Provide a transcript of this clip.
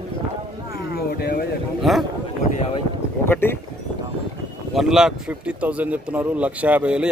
ఆ? ఒకటి 1,50,000 చెప్తున్నారు, 1,50,000.